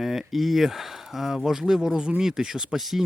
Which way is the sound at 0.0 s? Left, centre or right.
Centre.